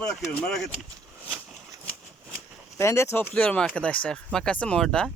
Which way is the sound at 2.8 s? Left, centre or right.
Left.